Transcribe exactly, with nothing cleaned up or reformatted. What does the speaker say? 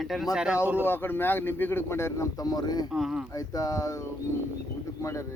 ಮತ್ತು ಅವರು ಆ ಕಡೆ ಮ್ಯಾಗ ನಿಂಬೆ ಗಿಡಕ್ಕೆ ಮಾಡ್ಯಾರ ನಮ್ಮ ತಮ್ಮವ್ರಿ. ಹಾಂ ಹಾಂ. ಆಯ್ತಾ, ಇದಕ್ಕೆ ಮಾಡ್ಯಾರ.